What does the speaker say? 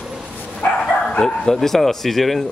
This one is cesarean.